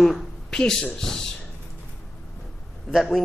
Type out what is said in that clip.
Pieces that we